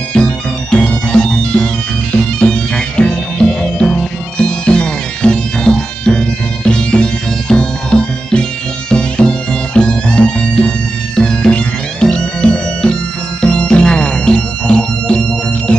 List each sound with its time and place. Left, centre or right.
0.1 s music: centre